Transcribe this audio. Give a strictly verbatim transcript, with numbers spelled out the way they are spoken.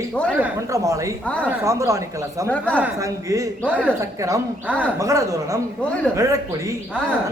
கொன்றமாலை, சாம்பிராணி கலசம், சங்கு, சக்கரம், மகரதோரணம், வெள்ளக்கொடி.